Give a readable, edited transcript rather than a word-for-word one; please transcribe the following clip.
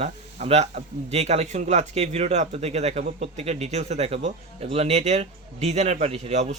আমরা যে কালেকশনগুলো আজকে এই ভিডিওটা আপনাদেরকে দেখাবো, প্রত্যেকটা ডিটেলসে দেখাবো। এগুলো নেটের ডিজাইনের পাটি শাড়ি। অবশ্যই।